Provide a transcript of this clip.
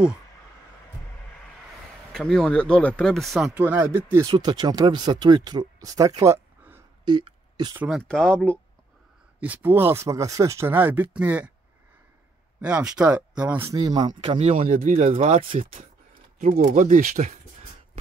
Kamion je dole prebrisan, to je najbitnije. Sutra ćemo prebrisati ujutru stakla i instrument tablu. Ispuhali smo ga sve što je najbitnije. Nemam šta da vam snimam, kamion je 2022. godište.